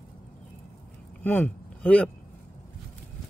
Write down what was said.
Come on, hurry up.